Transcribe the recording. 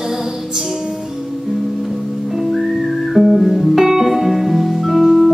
Too.